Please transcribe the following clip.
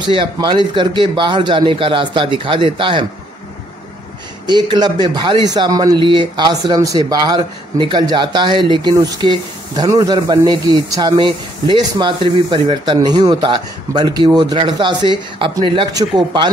उसे अपमानित करके बाहर जाने का रास्ता दिखा देता है। एकलव्य भारी सा मन लिए आश्रम से बाहर निकल जाता है, लेकिन उसके धनुर्धर बनने की इच्छा में लेश मात्र भी परिवर्तन नहीं होता, बल्कि वो दृढ़ता से अपने लक्ष्य को पाने।